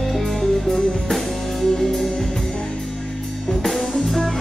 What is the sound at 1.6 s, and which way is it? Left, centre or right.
Music, centre.